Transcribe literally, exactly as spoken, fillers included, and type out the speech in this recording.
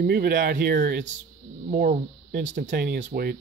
You move it out here, it's more instantaneous weight.